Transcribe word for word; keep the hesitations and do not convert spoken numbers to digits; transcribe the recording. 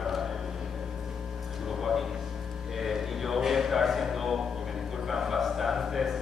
El, el grupo aquí. Eh, y yo voy a estar siendo, y me disculpan, bastante.